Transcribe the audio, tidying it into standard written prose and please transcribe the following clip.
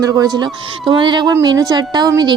করেছিল। তোমাদের একবার মেনু চার্টটাও আমি।